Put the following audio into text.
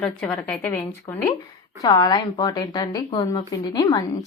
వచ్చే వరకు అయితే వేయించుకోండి. చాలా ఇంపార్టెంట్ అండి గోధుమ పిండిని మంచి.